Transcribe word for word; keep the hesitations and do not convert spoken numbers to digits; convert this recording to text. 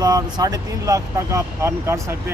साढ़े तीन लाख तक आप अर्न कर सकते हैं।